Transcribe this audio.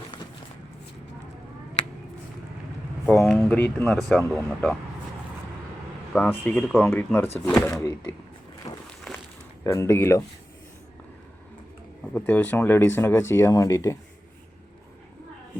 Concrete നിറച്ചാന്ന് തോന്നുന്നു കേട്ടോ. പ്ലാസ്റ്റിക്കിൽ concrete നിറച്ചിട്ടുള്ളതാണ്. Wait 2 kilo. അപ്പോൾ അത്യാവശ്യം ലേഡീസിനൊക്കെ ചെയ്യാൻ വേണ്ടിയിട്ട്.